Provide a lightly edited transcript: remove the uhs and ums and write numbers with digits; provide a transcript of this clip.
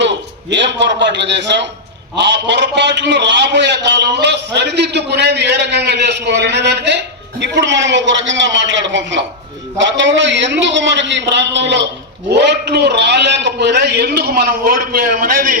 ఏ పొరపాట్లు చేశాం, ఆ పొరపాట్లను రాబోయే కాలంలో సరిదిద్దుకునేది ఏ రకంగా చేసుకోవాలనే దానికి ఇప్పుడు మనం ఒక రకంగా మాట్లాడుకుంటున్నాం. గతంలో ఎందుకు మనకి ఈ ప్రాంతంలో ఓట్లు రాలేకపోయినా, ఎందుకు మనం ఓడిపోయామనేది.